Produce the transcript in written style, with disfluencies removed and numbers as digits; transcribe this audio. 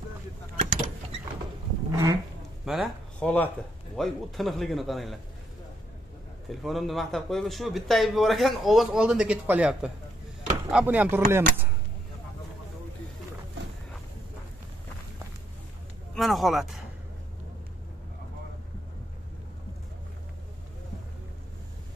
Mana holati. Voy, u tiniqligini qaranglar. Telefonimni maqtab qo'yib, shu bitta aybi bor ekan, ovoz oldinda ketib qolyapti. Ha, buni ham turlaymiz. Mana holat.